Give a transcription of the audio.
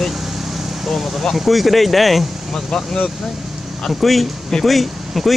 តមកសវៈ អង្គុយក៏ដេកដែរ មកសវៈងើបហ្នឹង។ អង្គុយអង្គុយអង្គុយ។